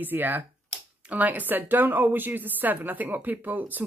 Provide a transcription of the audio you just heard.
Easier. And like I said, don't always use a 7. I think what people